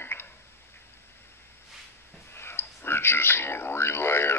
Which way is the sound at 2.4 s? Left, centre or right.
Left.